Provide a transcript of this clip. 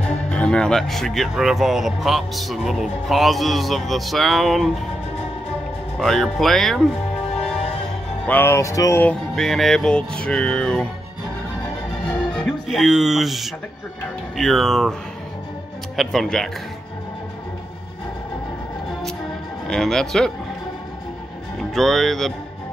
And now that should get rid of all the pops and little pauses of the sound while you're playing, while still being able to use your headphone jack. And that's it. Enjoy the